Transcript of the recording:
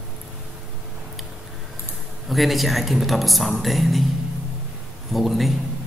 OK នេះជា item បន្តបន្សំទេនេះ moon នេះ។